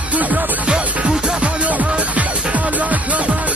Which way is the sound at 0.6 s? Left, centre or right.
Right.